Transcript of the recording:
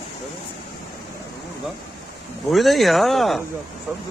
Şöyle. Yani buradan Boyu da iyi ha. Tabii.